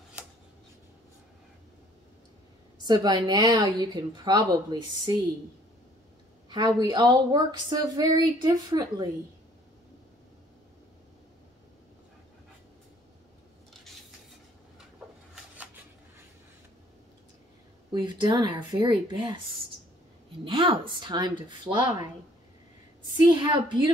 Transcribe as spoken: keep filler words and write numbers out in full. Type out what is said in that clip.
So by now you can probably see how we all work so very differently. We've done our very best, and now it's time to fly. See how beautiful.